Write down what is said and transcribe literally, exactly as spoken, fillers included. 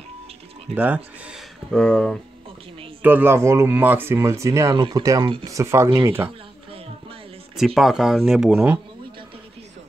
Da? Uh, tot la volum maxim îl ținea, nu puteam să fac nimica. Țipa ca nebunul.